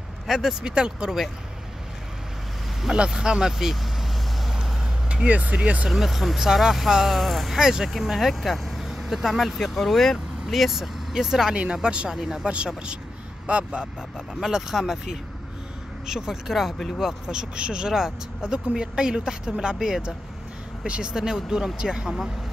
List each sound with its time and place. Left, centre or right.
0.3 s speech: centre
3.1 s speech: centre
5.1 s speech: right
5.9 s speech: centre
7.6 s speech: centre
7.9 s speech: centre; by 13.8 s right
14.4 s speech: centre
16.1 s speech: centre
17.0 s speech: centre
20.8 s speech: right
21.1 s speech: centre